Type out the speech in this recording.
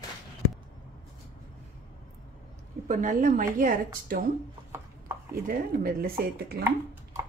இப்போ நல்லா மைய அரைச்சிட்டோம். இதை நம்ம இதில் சேர்த்துக்கலாம்.